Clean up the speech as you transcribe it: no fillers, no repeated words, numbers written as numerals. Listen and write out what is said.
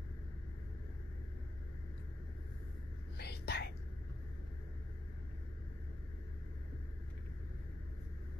目痛い。